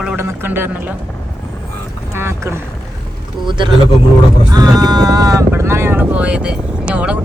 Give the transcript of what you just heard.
ഇവിടെ നിക്കണ്ടായിരുന്നല്ലോ. ആക്കണം കൂതറ. ഇതിലൊക്കെ നമ്മളിവിടെ പ്രശ്നം. ആ, ഇവിടുന്നാണ് ഞങ്ങള് പോയത്. ഇനി ഓളെ.